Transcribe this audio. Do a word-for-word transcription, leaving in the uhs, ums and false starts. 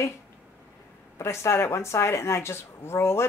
But I start at one side and I just roll it.